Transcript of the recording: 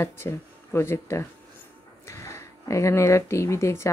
আচ্ছা প্রজেক্টটা। এখানে এরা টিভি দেখছে।